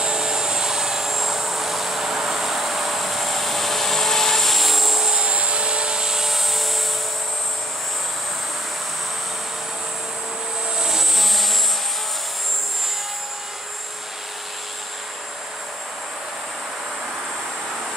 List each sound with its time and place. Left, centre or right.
0.0 s vehicle: centre
5.1 s helicopter: right; by 6.8 s centre
10.8 s vehicle: centre